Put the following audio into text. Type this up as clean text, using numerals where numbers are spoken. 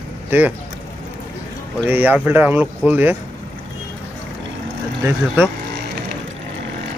ठीक है। और ये एयर फिल्टर हम लोग खोल दिए, देख सकते हो।